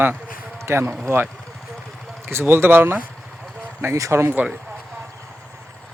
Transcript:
না কেন? হয় কিছু বলতে পারো না নাকি শরম করে?